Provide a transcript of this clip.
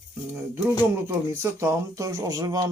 Drugą lutownicę, tą to już używam.